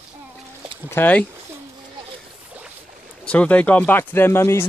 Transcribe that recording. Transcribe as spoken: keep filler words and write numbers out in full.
Okay. So have they gone back to their mummies?